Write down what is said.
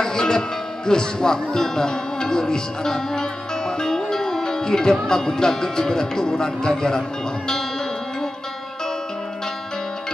Hidup geus waktuna geulis anak hidup magudrageun dibere turunan ganjaran ku Allah.